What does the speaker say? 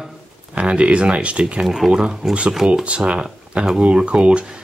And it is an HD camcorder. Will support, will record.